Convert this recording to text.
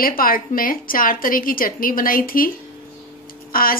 Part में 4 तरह की चटनी बनाई थी। आज।